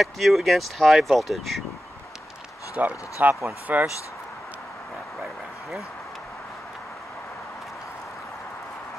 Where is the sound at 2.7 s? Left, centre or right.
Right.